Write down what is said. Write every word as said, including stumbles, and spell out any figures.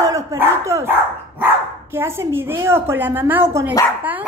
Los perritos que hacen videos con la mamá o con el papá.